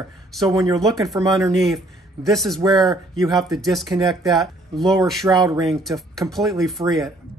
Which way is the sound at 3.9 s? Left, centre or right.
Centre.